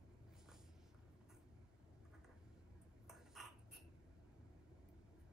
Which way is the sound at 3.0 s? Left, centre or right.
Centre.